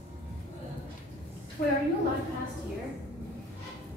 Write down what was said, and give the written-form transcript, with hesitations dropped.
Wait, are you allowed past here?